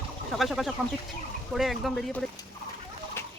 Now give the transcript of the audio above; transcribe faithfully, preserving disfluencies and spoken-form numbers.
সকাল সকাল সব কমপ্লিট করে একদম বেরিয়ে পড়ে।